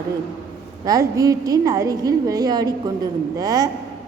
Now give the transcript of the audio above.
அதாவது வீட்டின் அருகில் விளையாடி கொண்டிருந்த.